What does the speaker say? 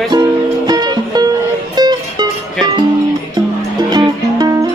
כן.